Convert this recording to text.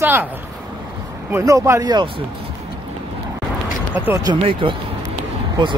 Side where nobody else is. I thought Jamaica was a